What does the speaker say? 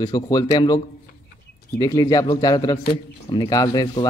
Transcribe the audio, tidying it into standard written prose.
तो इसको खोलते हैं हम लोग, देख लीजिए आप लोग चारों तरफ से हम निकाल रहे हैं इसको।